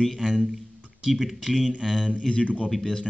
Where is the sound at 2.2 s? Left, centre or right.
Left.